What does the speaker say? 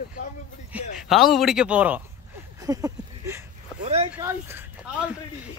பாம்பு பிடிக்க போகிறோம். ஒரே கால் ஆல்ரெடி.